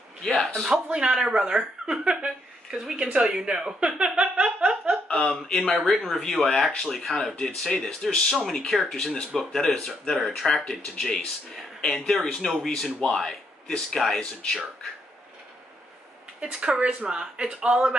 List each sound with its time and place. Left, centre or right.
0.2 s a sound: centre
0.8 s speech: centre
5.0 s speech: centre
16.3 s speech: centre